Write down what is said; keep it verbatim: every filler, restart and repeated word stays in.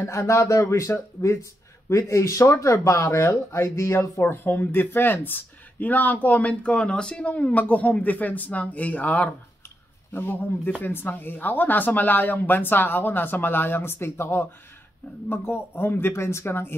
And another with, with, with a shorter barrel, ideal for home defense. Yun lang ang comment ko, no? Sinong mag-home defense ng A R? Nag-home defense ng A R? Ako, nasa malayang bansa ako, nasa malayang state ako. Mag-home defense ka ng